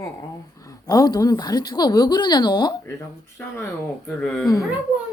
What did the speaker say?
아, 너는 말투가 왜 그러냐 너? 얘 자꾸 치잖아요, 어깨를.